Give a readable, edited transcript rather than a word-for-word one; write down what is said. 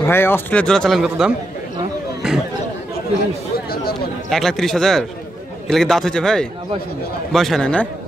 ভাই অস্ট্রেলিয়ার জোড়া চালান কত দাম? 1,30,000। এগুলো কি দাঁত হয়েছে ভাই? বয়স হয় না? না।